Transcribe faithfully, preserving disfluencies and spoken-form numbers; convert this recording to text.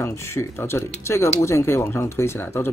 上去到这里，这个部件可以往上推起来，到这。